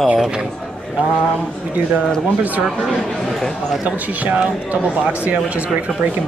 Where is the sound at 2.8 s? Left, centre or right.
Centre.